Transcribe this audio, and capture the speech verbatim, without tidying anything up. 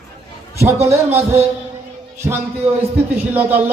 সকলের মাঝে শান্তি ও স্থিতিশীলতা।